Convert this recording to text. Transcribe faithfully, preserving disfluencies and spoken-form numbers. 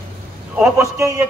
Όπως και η